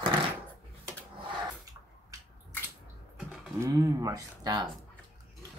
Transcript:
맛있다.